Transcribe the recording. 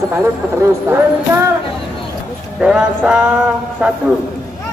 Balik terus. Dewasa 1.